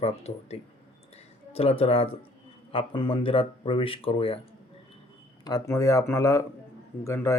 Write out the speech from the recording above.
प्राप्त होते. चला तर आज आपण मंदिरात प्रवेश करूया. आतमध्ये आपणाला गणराय.